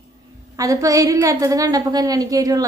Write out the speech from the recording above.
അതിപ്പോ എരില്ലാത്തത് കണ്ടപ്പോ കല്യാണിക്ക് എരിവുള്ള.